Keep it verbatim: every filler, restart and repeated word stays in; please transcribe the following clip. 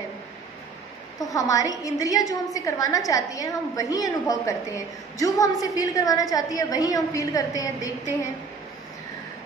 तो हमारी इंद्रियां जो हमसे करवाना चाहती हैं हम वही अनुभव करते हैं, जो वो हमसे फील करवाना चाहती है वही हम फील करते हैं, देखते हैं।